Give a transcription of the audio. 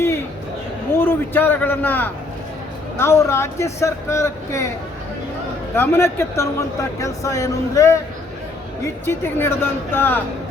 ಈ ಮೂರು ವಿಚಾರಗಳನ್ನು ನಾವು ರಾಜ್ಯ ಸರ್ಕಾರಕ್ಕೆ ಗಮನಕ್ಕೆ ತರುವಂಥ ಕೆಲಸ ಏನು ಅಂದರೆ, ಇತ್ತೀಚೆಗೆ ನಡೆದಂಥ.